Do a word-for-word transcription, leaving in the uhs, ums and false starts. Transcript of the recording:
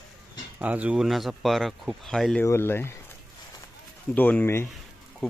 आज उन्हाचा पारा खूप हाय लेवलला आहे. दोन मे. खूप.